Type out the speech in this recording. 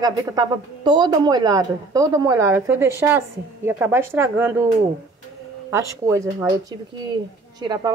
Gaveta tava toda molhada, toda molhada. Se eu deixasse, ia acabar estragando as coisas. Aí eu tive que tirar pra